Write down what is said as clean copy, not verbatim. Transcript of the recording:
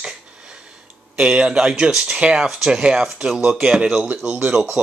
And I just have to look at it a little closer.